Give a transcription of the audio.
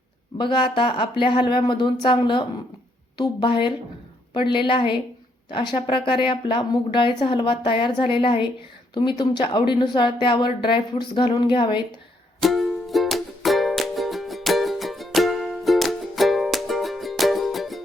बघा, आता आपल्या हलव्यामधून चांगलं तूप बाहेर पडलेलं आहे. अशा प्रकारे आपला मूगडाळीचा हलवा तयार झालेला आहे. तुम्ही तुमच्या आवडीनुसार त्यावर ड्रायफ्रूट्स घालून घ्यावेत.